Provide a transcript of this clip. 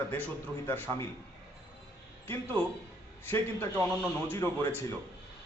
দেশদ্রোহিতার সামিল। কিন্তু সে কিন্তু একটা অনন্য নজিরও গড়েছিল।